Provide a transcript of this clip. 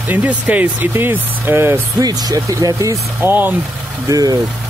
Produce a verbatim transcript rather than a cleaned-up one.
In this case, it is a switch that is on the